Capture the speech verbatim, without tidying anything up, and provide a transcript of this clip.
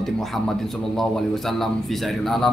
Muhammadin sallallahu alaihi wasallam fi sairil alam.